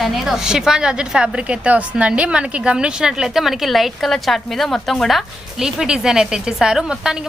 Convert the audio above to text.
అనేది వస్తుంది. Chiffon georgette fabric అయితే వస్తుందండి. మనకి గమనించినట్లయితే మనకి light colour chart మీద మొత్తం కూడా లీఫీ డిజైన్ అయితే ఇచ్చేసారు. మొత్తానికి.